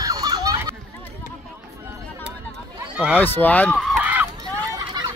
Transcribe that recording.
Oh, nice one.